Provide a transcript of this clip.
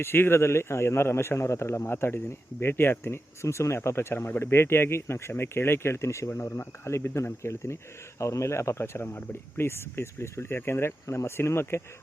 ಶೀಘ್ರದಲ್ಲಿ ಎನ್.ಆರ್. ರಮೇಶಣ್ಣವ್ರ ಹತ್ರ ಎಲ್ಲ ಮಾತಾಡಿದ್ದೀನಿ, ಭೇಟಿ ಆಗ್ತೀನಿ. ಸುಮ್ಮನೆ ಅಪಪ್ರಚಾರ ಮಾಡಬೇಡಿ. ಭೇಟಿಯಾಗಿ ನಾನು ಕ್ಷಮೆ ಕೇಳೇ ಕೇಳ್ತೀನಿ ಶಿವಣ್ಣವ್ರನ್ನ, ಖಾಲಿ ಬಿದ್ದು ನಾನು ಕೇಳ್ತೀನಿ. ಅವ್ರ ಮೇಲೆ ಅಪಪ್ರಚಾರ ಮಾಡಬೇಡಿ, please please please please. ಯಾಕೆಂದರೆ ನಮ್ಮ ಸಿನಿಮಾಕ್ಕೆ.